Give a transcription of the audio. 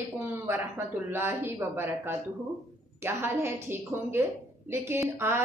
वरहमतुल्लाहि वबरकातुहू। क्या हाल है? ठीक होंगे। लेकिन आज।